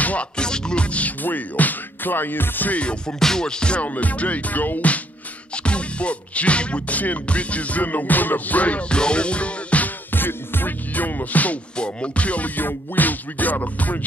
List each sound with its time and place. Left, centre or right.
0.0 s music: left
0.4 s music: centre; by 2.8 s left
2.8 s music: left
3.2 s music: centre
3.8 s music: left
10.1 s music: left
11.7 s music: left